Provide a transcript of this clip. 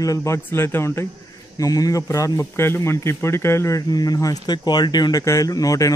బాక్సులు అయితే ఉంటాయి. ఇంకా ముందుగా ప్రారంభ కాయలు మనకి పొడికాయలు వీటిని మినహాయిస్తే క్వాలిటీ ఉండే కాయలు 180.